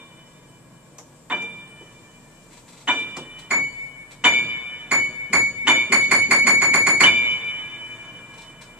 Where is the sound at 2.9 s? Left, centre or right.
Right.